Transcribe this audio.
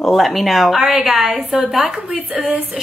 Let me know. All right guys, so that completes this